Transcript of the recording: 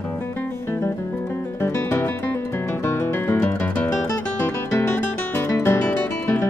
(no speech)